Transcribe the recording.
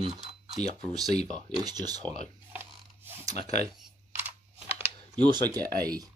The upper receiver, it's just hollow. Okay. You also get a